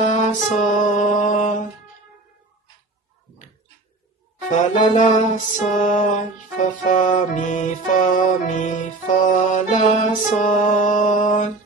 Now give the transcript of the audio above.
صول، فا لا لا صول، فا فا مي فا مي فا لا صول.